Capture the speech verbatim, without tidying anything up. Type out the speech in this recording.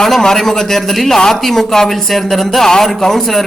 மறைமுக தேர்தலில் அதிமுகவில் சேர்ந்திருந்த ஆறு கவுன்சிலர்.